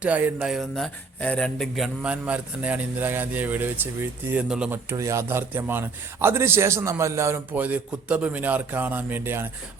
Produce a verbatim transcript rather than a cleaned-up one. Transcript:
ഉണ്ടായിരുന്ന രണ്ട് ഗൺമാന്മാർ തന്നെയാണ് ഇന്ദിരാഗാന്ധിയെ വെടിവെച്ച് വീഴ്ത്തി എന്നുള്ള മറ്റൊരു യാഥാർത്ഥ്യമാണ്. അതിനുശേഷം നമ്മളെല്ലാവരും പോയത് കുത്തബ് മിനാർ കാണാൻ വേണ്ടിയാണ്.